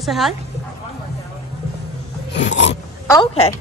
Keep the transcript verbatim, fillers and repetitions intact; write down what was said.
Say hi. Okay.